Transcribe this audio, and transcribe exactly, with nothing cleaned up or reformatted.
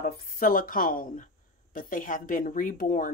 Of silicone, but they have been reborn.